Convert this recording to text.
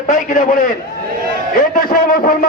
তাই কিনা বলেন? এদেশে মুসলমান।